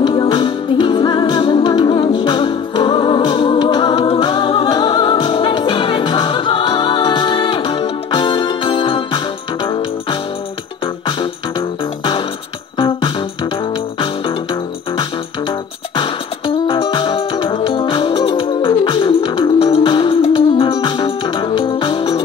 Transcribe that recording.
He's my loving one-man show. Oh, oh, oh, oh. Let's hear it for the boy.